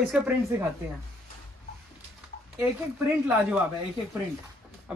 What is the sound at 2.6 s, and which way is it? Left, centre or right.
Speech, centre.